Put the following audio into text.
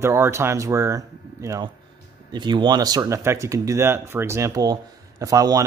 There are times where, you know, if you want a certain effect, you can do that. For example, if I want